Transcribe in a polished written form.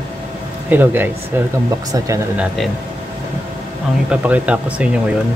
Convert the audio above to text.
Hello guys, welcome back sa channel natin. Ang ipapakita ko sa inyo ngayon